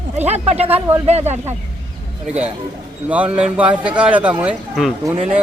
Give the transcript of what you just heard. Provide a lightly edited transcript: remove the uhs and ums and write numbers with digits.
ह्यात पट्टा घाल बोल बेजार घाल। अरे क्या ऑनलाइन बाहर से काढ़ा था मैं। तो उन्होंने।